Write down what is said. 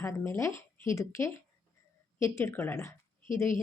ಆದಮೇಲೆ ಇದಕ್ಕೆ ಎತ್ತಿಟ್ಕೊಳ್ಳೋಣ. ಇದು.